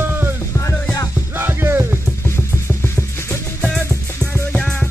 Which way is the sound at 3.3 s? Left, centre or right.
Centre.